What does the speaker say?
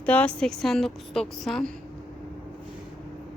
Daha 89.90.